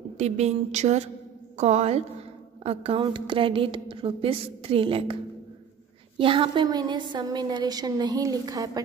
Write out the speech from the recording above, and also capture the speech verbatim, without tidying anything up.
Debenture call account credit rupees three lakh. यहाँ पे मैंने सम में नरेशन नहीं लिखा है, बट।